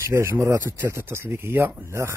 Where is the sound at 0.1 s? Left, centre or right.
Right.